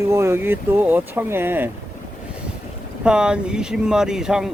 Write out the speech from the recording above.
그리고 여기 또 어창에 한 20마리 이상.